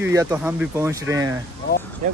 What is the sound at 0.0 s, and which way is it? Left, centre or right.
Speech, centre.